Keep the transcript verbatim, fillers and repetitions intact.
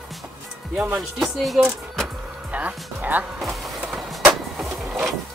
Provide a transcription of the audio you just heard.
Hier haben wir eine Stichsäge. Ja, ja.